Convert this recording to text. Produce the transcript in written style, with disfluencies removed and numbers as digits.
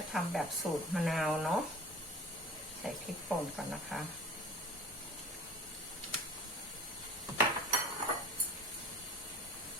ทำแบบสูตรมะนาวเนาะ ใส่พริกป่นก่อนนะคะ